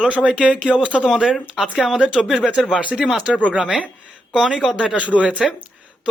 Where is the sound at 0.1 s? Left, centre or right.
Right.